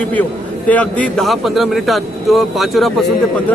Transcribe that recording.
ते अगदी 10-15 मिनिटात जो पाचोरापासून ते 15.